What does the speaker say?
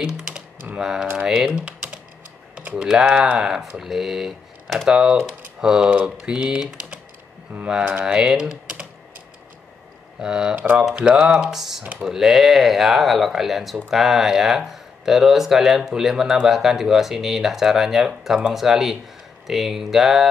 Main bola boleh, atau hobi main Roblox boleh ya kalau kalian suka ya. Terus kalian boleh menambahkan di bawah sini. Nah, caranya gampang sekali. Tinggal